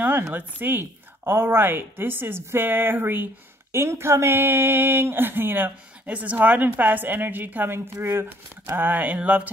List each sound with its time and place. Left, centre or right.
0.3 s speech: right